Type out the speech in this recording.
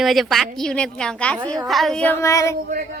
હજે પાક્યું ને કામ કાશીયું ખાવી અમારે.